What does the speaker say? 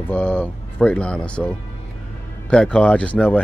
Freightliner. So PACCAR, I just never